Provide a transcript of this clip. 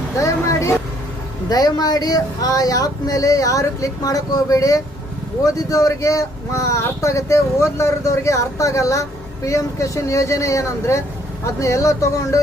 ದಯಮಾಡಿ ದಯಮಾಡಿ ಆ ಆ್ಯಪ್ ಮೇಲೆ ಯಾರು ಕ್ಲಿಕ್ ಮಾಡೋಕೆ ಹೋಗಬೇಡಿ. ಓದಿದವ್ರಿಗೆ ಅರ್ಥ ಆಗುತ್ತೆ, ಓದ್ಲಾರ್ದವ್ರಿಗೆ ಅರ್ಥ ಆಗಲ್ಲ. PM Kisan ಯೋಜನೆ ಏನಂದರೆ ಅದನ್ನ ಎಲ್ಲ ತೊಗೊಂಡು.